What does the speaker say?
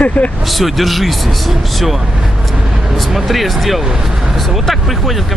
Все, держись здесь. Все. Ну смотри, я сделаю. Вот так приходят ко